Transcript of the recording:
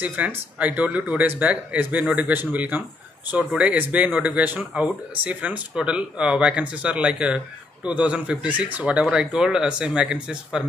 See friends, I told you 2 days back SBI notification will come. So today SBI notification out. See friends, total vacancies are like 2056. Whatever I told, same vacancies for.